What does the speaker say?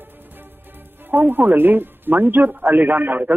பூங்குழலி மன்சூர் அலிகான் அவர்கள்.